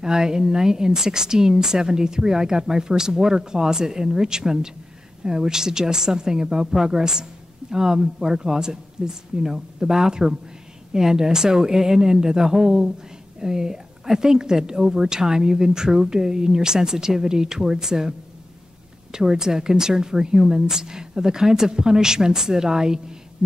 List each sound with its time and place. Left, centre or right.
0.0 s a woman's voice: centre
19.1 s a woman's voice: centre